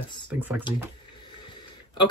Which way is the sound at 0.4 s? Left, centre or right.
Centre.